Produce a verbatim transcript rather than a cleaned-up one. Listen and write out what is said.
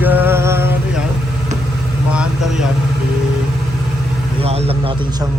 Uh, ano yan, umaandar yan, eh, hayaan lang natin siyang.